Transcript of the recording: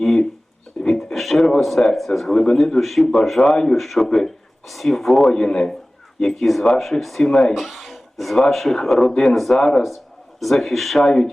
І від щирого серця, з глибини душі бажаю, щоб всі воїни, які з ваших сімей, з ваших родин зараз захищають.